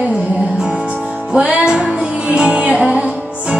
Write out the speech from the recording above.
When he asks.